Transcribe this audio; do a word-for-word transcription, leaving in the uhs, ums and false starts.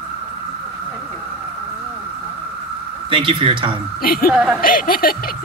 Thank you for your time.